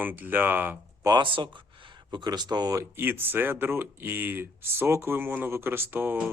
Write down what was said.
Для пасок використовували і цедру, і сок лимону використовували.